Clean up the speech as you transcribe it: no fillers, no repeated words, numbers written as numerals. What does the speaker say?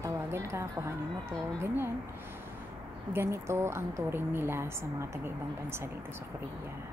Tawagan ka, kuhanin mo to, ganyan. Ganito ang turing nila sa mga taga-ibang bansa dito sa Korea.